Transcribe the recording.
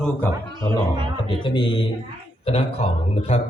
กับเราหล่อครับเดี๋ยวจะมีคณะของนะครับ